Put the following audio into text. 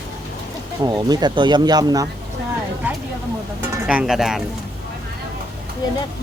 โอ้โหมีแต่ตัวย่อมๆเนาะ ใช่ไซส์เดียวกันหมดแบบนี้ กลางกระดาน เรียนได้